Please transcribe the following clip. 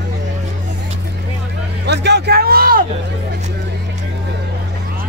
Let's go, Caleb!